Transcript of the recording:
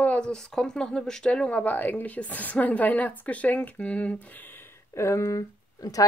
Also es kommt noch eine Bestellung, aber eigentlich ist das mein Weihnachtsgeschenk. Ein Teil